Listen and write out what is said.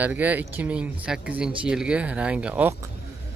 2008-yilgi, rangi oq.